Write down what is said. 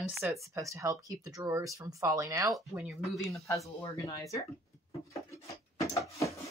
So it's supposed to help keep the drawers from falling out when you're moving the puzzle organizer.